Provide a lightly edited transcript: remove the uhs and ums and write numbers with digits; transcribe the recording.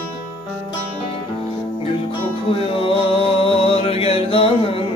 Gül kokuyor gerdanın.